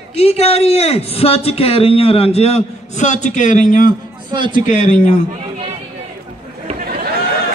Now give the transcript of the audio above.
کی کہہ رہی ایں؟ سچ کہہ رہی آں رانجھیا، سچ کہہ رہی آں، سچ کہہ رہی آں۔